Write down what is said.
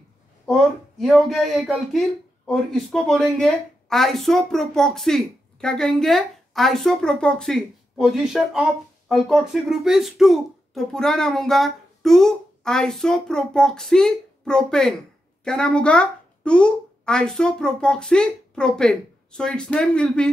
और ये हो गया एक अल्किल, और इसको बोलेंगे आइसोप्रोपॉक्सी। क्या कहेंगे? Isopropoxy. Position of alkoxy group is 2, तो पूरा नाम होगा 2 आइसोप्रोपॉक्सी प्रोपेन। क्या नाम होगा? 2 isopropoxy propane. So its name will be.